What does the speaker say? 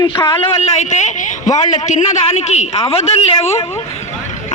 కాలువల్లో అయితే వాళ్ళు తిన్నదానికి అవధులు లేవు.